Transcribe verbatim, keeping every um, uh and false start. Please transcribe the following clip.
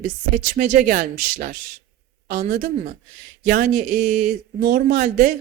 Seçmece gelmişler. Anladın mı? Yani e, normalde.